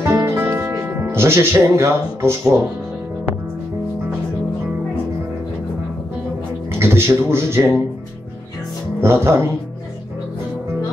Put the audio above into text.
Że się sięga po szkło, gdy się dłuży dzień latami.